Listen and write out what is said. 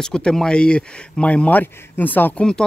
Scute mai mari, însă acum toată